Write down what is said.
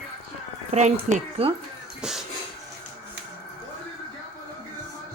Front neck.